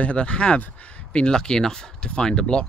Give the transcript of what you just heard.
That have been lucky enough to find a block.